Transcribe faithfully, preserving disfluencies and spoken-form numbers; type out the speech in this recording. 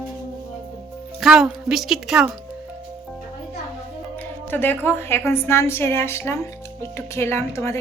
খাও বিস্কিট খাও। তো দেখো এখন স্নান সেরে আসলাম, একটু খেলাম। তোমাদের।